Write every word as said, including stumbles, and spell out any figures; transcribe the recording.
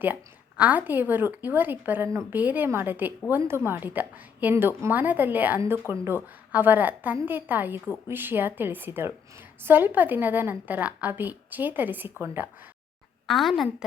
ಆ ದೇವರು ಇವರಿಬ್ಬರನ್ನು ಬೇರೆ ಮಾಡದೆ ಒಂದು ಮಾಡಿದ ಎಂದು ಮನದಲ್ಲೇ ಅಂದುಕೊಂಡು ಅವರ ತಂದೆ ತಾಯಿಗೂ ವಿಷಯ ತಿಳಿಸಿದಳು. ಸ್ವಲ್ಪ ದಿನದ ನಂತರ ಅಭಿ ಚೇತರಿಸಿಕೊಂಡ. ಆ ನಂತರ.